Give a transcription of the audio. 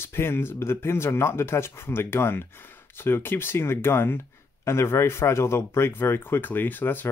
Pins, but the pins are not detachable from the gun. So you'll keep seeing the gun, and they're very fragile, they'll break very quickly, so that's very